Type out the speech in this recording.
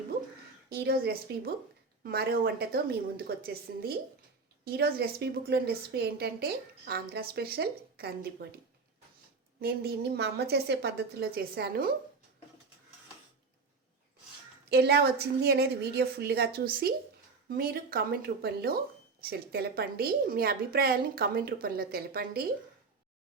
Book ఈరోజు recipe book మరో వంటతో మీ ముందుకు వచ్చేసింది. ఈరోజు రెసిపీ బుక్లోని రెసిపీ ఏంటంటే ఆంధ్ర స్పెషల్ కందిపొడి. నేను దీన్ని మా అమ్మ చేసే పద్ధతిలో చేశాను. ఎలా వచ్చింది అనేది వీడియో ఫుల్గా చూసి మీరు కామెంట్ రూపంలో తెలపండి. మీ అభిప్రాయాల్ని కామెంట్ రూపంలో తెలపండి.